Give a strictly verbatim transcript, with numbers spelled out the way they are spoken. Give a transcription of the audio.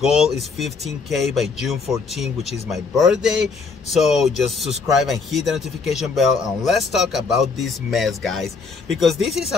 Goal is fifteen K by June fourteenth, which is my birthday. So just subscribe and hit the notification bell, and let's talk about this mess, guys, because this is a